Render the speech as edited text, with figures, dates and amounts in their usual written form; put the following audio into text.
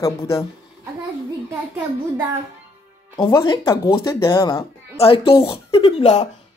Boudin. Arrête des caca boudin. On voit rien que ta grosse tête derrière là. Avec ton rhume là.